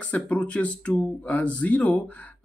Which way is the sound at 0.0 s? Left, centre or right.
Left.